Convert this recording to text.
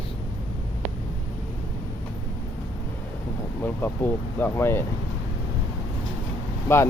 ครับเบิ่งเขาปลูกดอกไม้ บ้าน